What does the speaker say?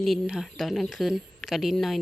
รินค่ะ ตอนกลางคืนก็รินหน่อย